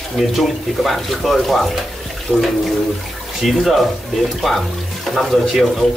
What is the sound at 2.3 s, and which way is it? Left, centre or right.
Speech, left.